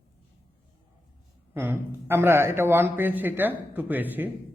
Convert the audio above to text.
আমরা এটা ওয়ান পেয়েছি, এটা টু পেয়েছি।